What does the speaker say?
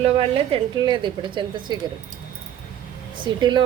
వాళ్ళే తింటలేదు ఇప్పుడు చింత చిగురు. సిటీలో.